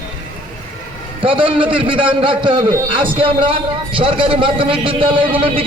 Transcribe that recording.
পদোন্নতির বিধান রাখতে হবে। আজকে আমরা সরকারি মাধ্যমিক বিদ্যালয়গুলোর দিকে।